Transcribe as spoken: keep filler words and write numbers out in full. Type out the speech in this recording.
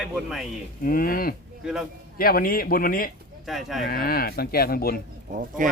บนใหม่อีก อืม คือเรา แก้วันนี้บนวันนี้ ใช่ใช่ครับ อ่าต้องแก้ทั้งบน โอเค